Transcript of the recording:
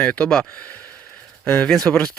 YouTube'a. Więc po prostu.